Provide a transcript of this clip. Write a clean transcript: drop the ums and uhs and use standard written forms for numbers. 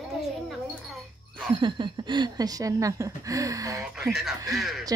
Saib neeg.